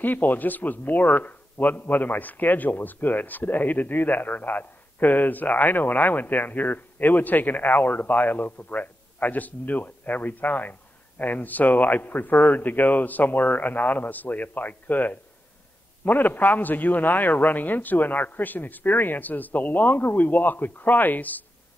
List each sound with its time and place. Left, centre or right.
0.0 s a man's voice: left